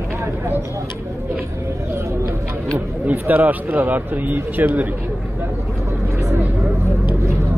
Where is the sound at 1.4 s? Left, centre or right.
Right.